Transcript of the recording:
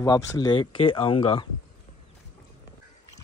वापस लेके आऊँगा।